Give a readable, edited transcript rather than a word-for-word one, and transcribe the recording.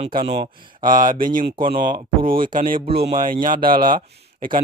Kanoo be ɲiŋ kono puru i kana i buloo maa i ɲaadaa la, i kana.